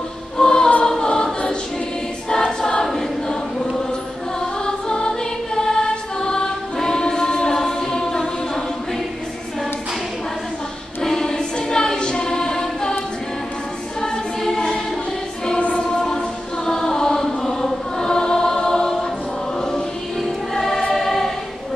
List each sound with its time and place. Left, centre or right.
0.4 s choir: centre
4.4 s music: centre
11.0 s choir: centre
14.4 s choir: centre
15.7 s music: centre
20.2 s choir: centre